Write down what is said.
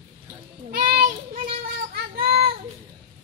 Hei, menang lauk ageng.